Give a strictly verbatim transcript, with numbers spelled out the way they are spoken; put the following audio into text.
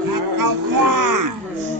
Hit the rails!